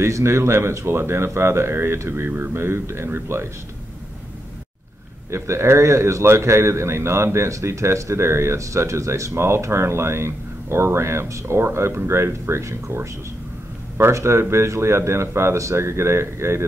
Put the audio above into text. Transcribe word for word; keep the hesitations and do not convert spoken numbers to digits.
These new limits will identify the area to be removed and replaced. If the area is located in a non-density tested area, such as a small turn lane or ramps or open graded friction courses, first visually identify the segregated